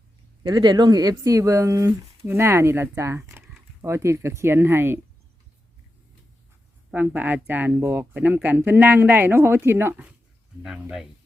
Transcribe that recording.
ก็เลยได้ลงให้ FC เบิ่งอยู่หน้านี่ล่ะจ้ะ พ่ออุทิศก็เขียนให้ ฟังพระอาจารย์บอกไปนำกัน เพิ่นนั่งได้เนาะพ่ออุทิศเนาะ นั่งได้